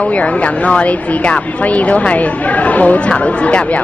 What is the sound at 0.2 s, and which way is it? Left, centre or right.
A woman's voice, left.